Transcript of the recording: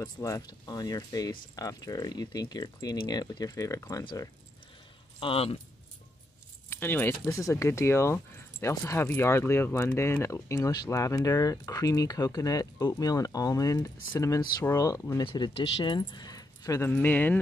What's left on your face after you think you're cleaning it with your favorite cleanser. Anyways, this is a good deal. They also have Yardley of London, English Lavender, Creamy Coconut, Oatmeal and Almond, Cinnamon Swirl, limited edition. For the men,